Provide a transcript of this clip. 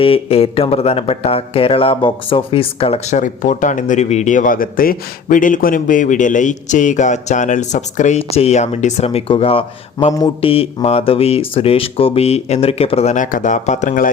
ഏറ്റവും പ്രധാനപ്പെട്ട Kerala box office collection റിപ്പോർട്ടാണ് ഇന്നൊരു വീഡിയോ ഭാഗത്ത്. വീഡിയോയിൽ മുൻപ് വീഡിയോ ലൈക്ക് ചെയ്യുക, ചാനൽ സബ്സ്ക്രൈബ് ചെയ്യാൻ വേണ്ടി ശ്രമിക്കുക. മമ്മൂട്ടി, മാധവി, സുരേഷ് ഗോപി എന്നൊക്കെ പ്രധാന കഥാപാത്രങ്ങളായി.